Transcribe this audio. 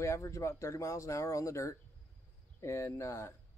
We average about 30 miles an hour on the dirt, and